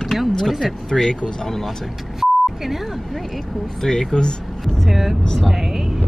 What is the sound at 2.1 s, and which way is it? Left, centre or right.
Speech, centre.